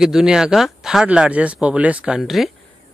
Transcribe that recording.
दुनिया का third largest populous country.